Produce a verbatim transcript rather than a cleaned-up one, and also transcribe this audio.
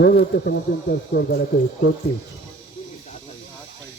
ओव्हरच्या समाप्तीनंतर स्कोर झाला तो एकोणतीस.